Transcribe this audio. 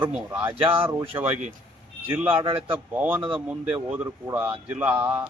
ರಾಜಾರೋಷವಾಗಿ ಜಿಲ್ಲಾಡಳಿತ ಭವನದ ಮುಂದೆ ಹೋದರೂ ಕೂಡ ಜಿಲ್ಲಾ.